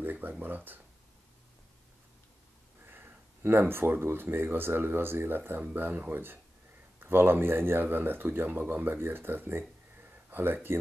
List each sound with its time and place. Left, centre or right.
0.0 s a sound: right
0.3 s speech: right
2.9 s speech: right